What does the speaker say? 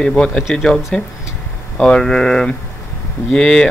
ये बहुत अच्छे जॉब्स हैं और ये।